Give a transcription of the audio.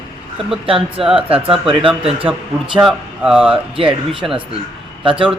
तर मग त्याचा परिणाम त्यांच्या पुढच्या जे ॲडमिशन असतील त्याच्यावर.